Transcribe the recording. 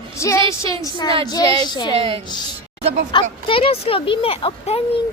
10 na 10. Zabawka. A teraz robimy opening.